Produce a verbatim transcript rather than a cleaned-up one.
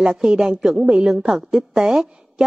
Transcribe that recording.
Là khi đang chuẩn bị lương thực tiếp tế cho.